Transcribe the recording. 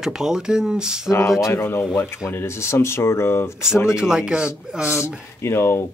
Metropolitan, similar to I don't know which one it is. It's some sort of similar to like a you know,